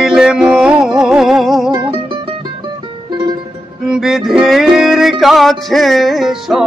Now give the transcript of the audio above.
মন বিধির কাছে।